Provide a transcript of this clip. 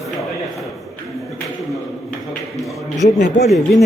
Жодних балів він.